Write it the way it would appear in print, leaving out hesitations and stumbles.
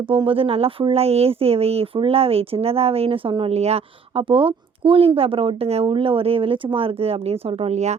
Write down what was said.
போகும்போது நல்லா ஃபுல்லாக ஏசியை வை, ஃபுல்லாக வை, சின்னதாக வைன்னு சொன்னோம் இல்லையா? அப்போது கூலிங் பேப்பரை ஒட்டுங்க, உள்ளே ஒரே வெளிச்சமாக இருக்குது அப்படின்னு சொல்கிறோம் இல்லையா?